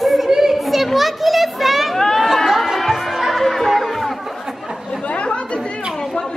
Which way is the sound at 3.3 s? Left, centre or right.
Centre.